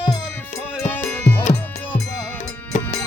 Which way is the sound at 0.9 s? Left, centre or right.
Left.